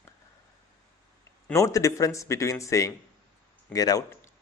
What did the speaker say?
Note the difference between saying get out.